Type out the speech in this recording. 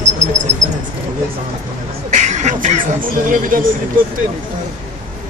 Ferenc Győze hajtó neve.